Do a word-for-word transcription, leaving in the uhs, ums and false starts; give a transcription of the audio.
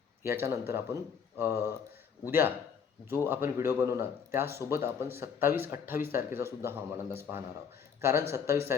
याच्यानंतर आपण उद्या जो आपण व्हिडिओ बनवणार त्यासोबत आपण सत्तावीस अठ्ठावीस तारखेचा सुद्धा हवामान अंदाज पाहणार आहोत, कारण सत्तावीस तारखे.